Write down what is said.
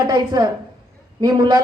वाटायचं. मी मुलाला.